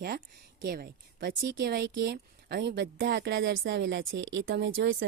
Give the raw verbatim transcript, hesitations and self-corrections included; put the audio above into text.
કહેવાય. પછી કહેવાય કે અહીં બધા આંકડા દર્શાવેલા છે, એ તમે જોઈ.